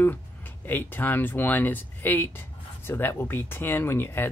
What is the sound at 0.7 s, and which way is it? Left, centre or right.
Speech, left.